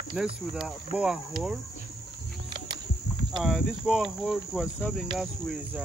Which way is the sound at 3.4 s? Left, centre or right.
Centre.